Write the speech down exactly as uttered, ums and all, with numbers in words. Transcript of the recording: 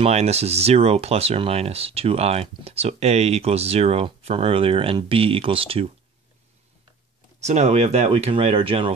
Mind this is zero plus or minus two i. So a equals zero from earlier and b equals two. So now that we have that, we can write our general